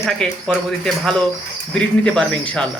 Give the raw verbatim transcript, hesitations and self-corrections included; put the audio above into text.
থাকে, পরবর্তীতে ভালো ব্রিড নিতে পারবে ইনশাআল্লাহ।